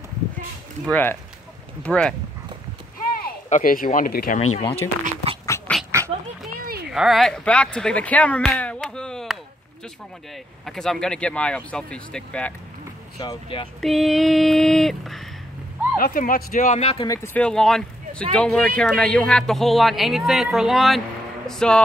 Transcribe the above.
Brett. Brett. Hey. Okay, if you want to be the cameraman, you want to. Go get Kaylee. All right, back to the cameraman. Woohoo! Just for one day, because I'm gonna get my selfie stick back. So yeah. Beep. Nothing much to do. I'm not gonna make this video long, so don't worry, cameraman. You don't have to hold on anything for long. So.